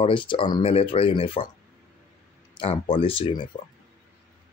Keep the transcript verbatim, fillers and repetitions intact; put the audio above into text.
On military uniform and police uniform.